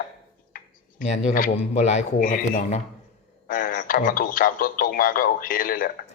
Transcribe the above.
แม่นอยู่ครับผมบ่หลายคู่ครับพี่น้องเนาะ เออถ้ามันถูกสามตัวตรงมาก็โอเคเลยแหละ